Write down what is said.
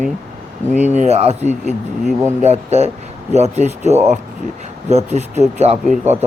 মীন রাশির জীবনযাত্রায় যথেষ্ট চাপের কথা।